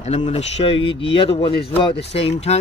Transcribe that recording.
And I'm going to show you the other one as well at the same time.